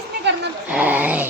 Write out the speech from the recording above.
नाही करणार.